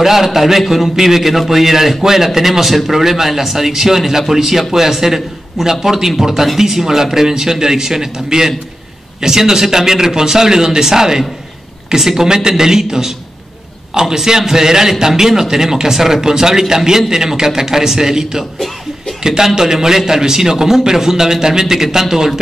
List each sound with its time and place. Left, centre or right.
0.0 s a man's voice: centre